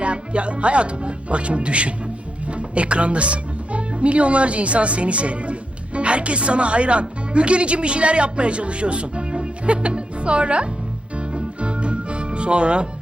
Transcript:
Ya hayatım bak şimdi düşün. Ekrandasın. Milyonlarca insan seni seyrediyor. Herkes sana hayran. Ülken için bir şeyler yapmaya çalışıyorsun. Sonra? Sonra.